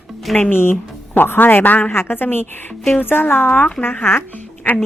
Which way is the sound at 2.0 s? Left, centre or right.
Left.